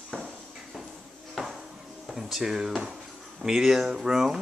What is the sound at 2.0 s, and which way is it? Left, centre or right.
Speech, centre.